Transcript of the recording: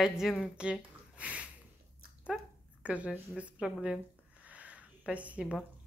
Говядинки. Да? Скажи, без проблем. Спасибо.